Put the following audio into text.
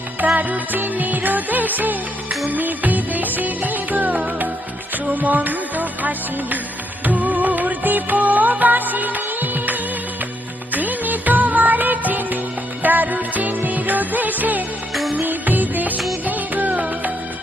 দারুচিনির দেশে তুমি বিদেশিনী গো, সুমন্ত ভাসিনী দূর দ্বীপবাসিনী। চিনি তোমার চিনি দারুচিনির দেশে তুমি বিদেশিনী গো।